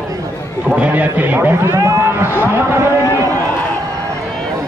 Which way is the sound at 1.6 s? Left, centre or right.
Right.